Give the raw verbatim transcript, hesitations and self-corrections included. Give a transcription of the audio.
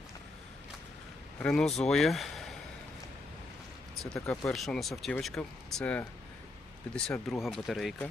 Renault Zoe. Це така перша у нас автівочка. Це п'ятдесят друга батарейка.